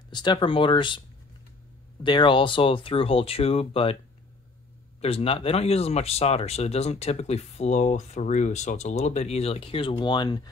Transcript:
The stepper motors, they're also through-hole tube, but they don't use as much solder, so it doesn't typically flow through, so it's a little bit easier. Like here's one